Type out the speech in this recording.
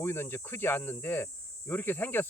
오이는 이제 크지 않는데 이렇게 생겼.